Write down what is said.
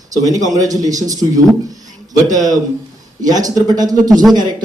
So many congratulations to you. But या चित्रपटातलं तुझं character.